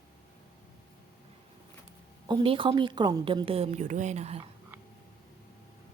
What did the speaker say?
องค์นี้เขามีกล่องเดิมๆอยู่ด้วยนะคะ